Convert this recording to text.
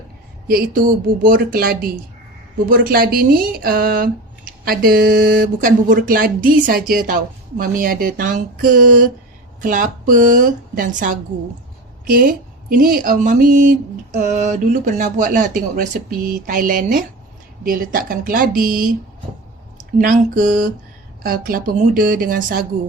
Iaitu bubur keladi. Bubur keladi ni ada bukan bubur keladi saja tau. Mami ada nangka, kelapa dan sagu. Okey, ini Mami dulu pernah buatlah, tengok resepi Thailand eh. Dia letakkan keladi, nangka, kelapa muda dengan sagu.